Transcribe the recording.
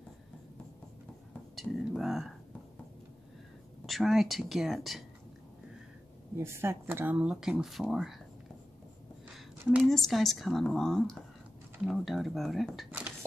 To try to get the effect that I'm looking for. I mean, this guy's coming along, no doubt about it.